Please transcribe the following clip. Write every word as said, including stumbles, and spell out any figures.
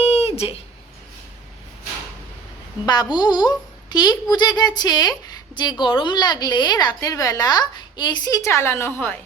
যে বাবু ঠিক বুঝে গেছে যে গরম লাগলে রাতের বেলা এসি চালানো হয়।